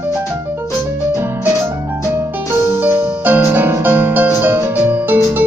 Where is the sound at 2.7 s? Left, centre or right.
Right.